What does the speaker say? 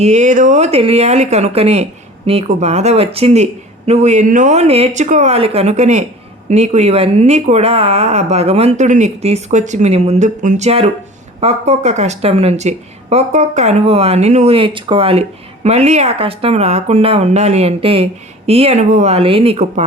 ఏదో తెలియాలి కనుకనే నీకు బాధ వచ్చింది. నువ్వు ఎన్నో నేర్చుకోవాలి కనుకనే నీకు ఇవన్నీ కూడా ఆ భగవంతుడు నీకు తీసుకొచ్చి నీ ముందు ఉంచారు. ఒక్కొక్క కష్టం నుంచి ఒక్కొక్క అనుభవాన్ని నువ్వు నేర్చుకోవాలి. మళ్ళీ ఆ కష్టం రాకుండా ఉండాలి అంటే ఈ అనుభవాలే నీకు.